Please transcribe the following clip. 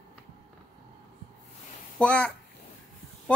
What?